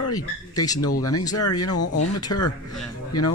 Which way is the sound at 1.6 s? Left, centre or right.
Left.